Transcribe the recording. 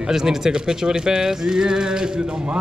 I just need to take a picture really fast. Yeah, if you don't mind.